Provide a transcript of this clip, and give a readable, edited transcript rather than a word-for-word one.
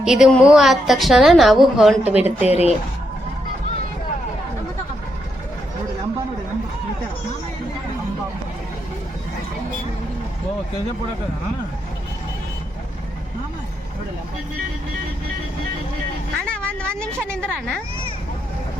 ಇದು ಮೂವ್ ಆದ ತಕ್ಷಣ ನಾವು ಹೊಂಟ್ ಬಿಡ್ತೇವ್ರಿ. ಅಣ್ಣ, ಒಂದ್ ನಿಮಿಷ ನಿಂದ್ರ ಅಣ್ಣ.